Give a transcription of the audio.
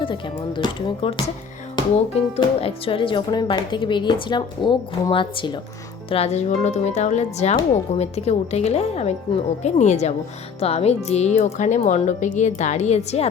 তো কেমন দুষ্টুমি করছে। ও কিন্তু অ্যাকচুয়ালি যখন আমি বাড়ি থেকে বেরিয়েছিলাম ও ঘুমাচ্ছিল। তো রাজেশ বললো তুমি তাহলে যাও, ও ঘুমের থেকে উঠে গেলে আমি ওকে নিয়ে যাব। তো আমি যেই ওখানে মণ্ডপে গিয়ে দাঁড়িয়েছি আর